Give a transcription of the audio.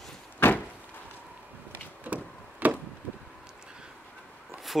Full.